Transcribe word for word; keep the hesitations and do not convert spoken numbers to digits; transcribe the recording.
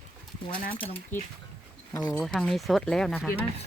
หัวน้ำขนมจีน โอ้ทางนี้สดแล้วนะคะ เย็น